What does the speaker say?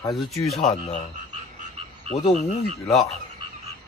还是聚餐呢？我都无语了。